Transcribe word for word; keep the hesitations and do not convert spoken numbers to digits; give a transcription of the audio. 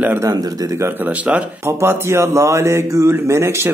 Lerdendir dedik arkadaşlar. Papatya, lale, gül, menekşe.